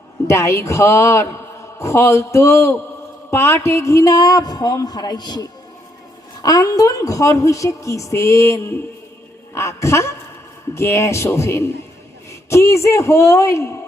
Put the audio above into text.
ডাইঘর খলতো পাটে ঘিনা ফম হারাইছে। আন্দন ঘর হইছে কিসেন, আখা গ্যাস ওভেন। কি যে হইল।